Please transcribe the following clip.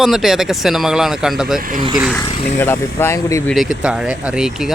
വന്നിട്ട് ഏതൊക്കെ സിനിമകളാണ് കണ്ടത് എങ്കിൽ നിങ്ങളുടെ അഭിപ്രായം കൂടി ഈ വീഡിയോയ്ക്ക് താഴെ അറിയിക്കുക.